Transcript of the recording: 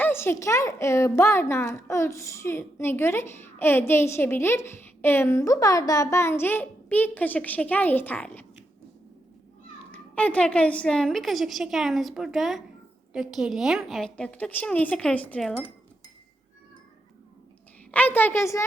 Şeker bardağın ölçüsüne göre değişebilir. Bu bardağa bence bir kaşık şeker yeterli. Evet arkadaşlarım, bir kaşık şekerimiz burada dökelim. Evet, döktük. Şimdi ise karıştıralım. Evet arkadaşlar.